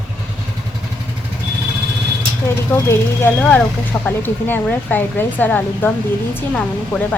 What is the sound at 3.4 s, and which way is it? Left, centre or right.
Speech, centre.